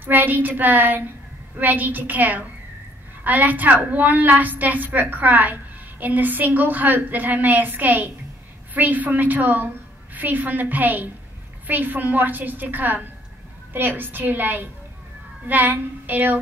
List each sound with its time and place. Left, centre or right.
0.0 s a woman's voice: right